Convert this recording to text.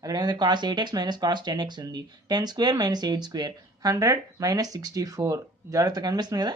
అక్కడ ఏమైంది? Cos 8x minus cos 10x ఉంది. 10 square minus 8 square, 100 minus 64. జాగ్రత్త, కనిపిస్తుంది కదా.